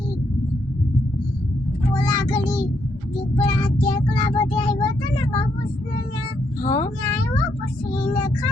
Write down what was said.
ઓલા ઘડી દીપડા કેકડા બધા આવ્યા હતા ને બાપુસને. હા. ત્યાં આવ્યો, પછી એને.